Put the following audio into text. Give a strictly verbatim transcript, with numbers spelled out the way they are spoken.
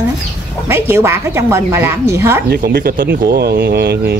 Mấy triệu bạc ở trong mình mà làm gì hết. Với còn biết cái tính của.